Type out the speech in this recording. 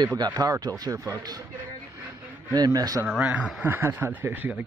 People got power tools here, folks. They ain't messing around. I thought they were gonna.